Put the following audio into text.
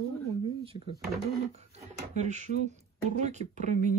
Видите, как ребенок решил уроки променять.